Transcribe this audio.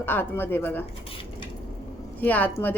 आतमध्ये बघा, ही आतमध्ये.